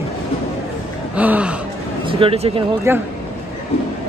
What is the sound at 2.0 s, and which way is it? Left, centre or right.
Speech, right.